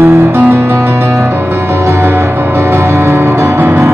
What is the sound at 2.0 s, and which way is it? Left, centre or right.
Music, right.